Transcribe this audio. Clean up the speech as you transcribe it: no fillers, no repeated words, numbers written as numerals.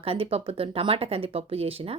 కందిపప్పుతో టమాటా కందిపప్పు చేసిన.